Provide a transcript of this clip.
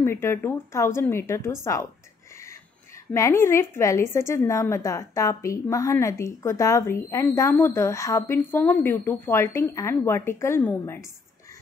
Meter to 1000 meter to south. Many rift valleys such as Narmada, Tapi, Mahanadi, Godavari and Damodar have been formed due to faulting and vertical movements.